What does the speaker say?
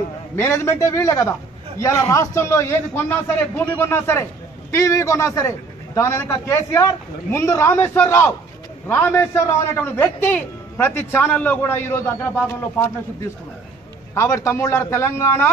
మేనేజ్మెంటే వీళ్ళే కదా. ఇవాళ రాష్ట్రంలో ఏది కొన్నా సరే, భూమి కొన్నా సరే, టీవీ కొన్నా సరే, దాని వెనక కేసీఆర్, ముందు రామేశ్వరరావు అనేటువంటి వ్యక్తి ప్రతి ఛానల్లో కూడా ఈ రోజు అగ్రభాగంలో పార్ట్నర్షిప్ తీసుకున్నారు. కాబట్టి తమ్ముళ్ళారు, తెలంగాణ.